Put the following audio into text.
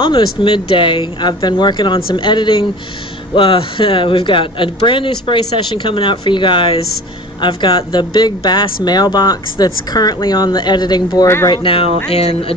Almost midday. I've been working on some editing. We've got a brand new spray session coming out for you guys. I've got the big bass mailbox that's currently on the editing board right now and a